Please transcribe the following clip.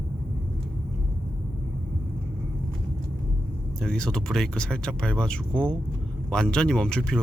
여기서도 브레이크 살짝 밟아주고 완전히 멈출 필요.